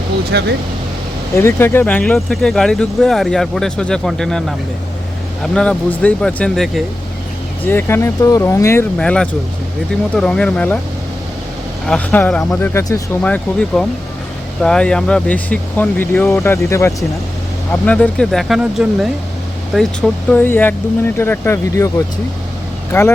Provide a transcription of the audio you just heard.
পৌঁছাবে। এদিক থেকে ব্যাঙ্গালোর থেকে গাড়ি ঢুকবে আর এয়ারপোর্টে সোজা কন্টেনার নামবে। আপনারা বুঝতেই পারছেন দেখে যে এখানে তো রঙের মেলা চলছে, রীতিমতো রঙের মেলা। আর আমাদের কাছে সময় খুবই কম, তাই আমরা বেশিক্ষণ ভিডিওটা দিতে পারছি না আপনাদেরকে দেখানোর জন্যে। তাই ছোট্ট এই 1-2 মিনিটের একটা ভিডিও করছি। কালার।